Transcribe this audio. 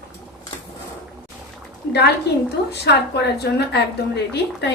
ডাল কিন্তু সার্ভ করার জন্য একদম রেডি। তাই।